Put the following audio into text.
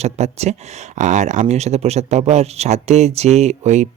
পাচ্ছে, আর আমিও সাথে প্রসাদ পাবো। আর সাথে যে ওই।